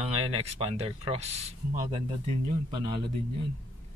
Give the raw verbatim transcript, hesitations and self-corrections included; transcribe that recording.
Ngayon na Xpander Cross. Maganda din yun. Panalo din yun.